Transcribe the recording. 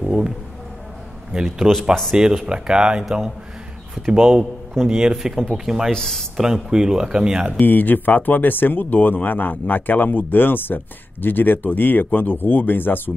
Clube. Ele trouxe parceiros para cá, então futebol com dinheiro fica um pouquinho mais tranquilo a caminhada. E de fato o ABC mudou, não é? Naquela mudança de diretoria, quando o Rubens assumiu.